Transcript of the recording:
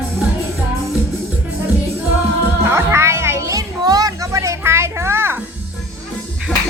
เขาถ่ายไอ้ลิ้นพูนก็ไม่ได้ถ่ายเธอ